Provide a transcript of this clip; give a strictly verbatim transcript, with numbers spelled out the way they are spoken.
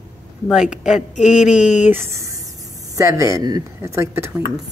Like at eighty-seven, it's like between.